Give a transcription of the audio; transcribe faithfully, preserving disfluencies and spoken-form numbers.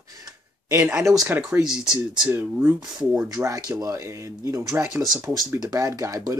And I know it's kind of crazy to, to root for Dracula, and, you know, Dracula's supposed to be the bad guy, but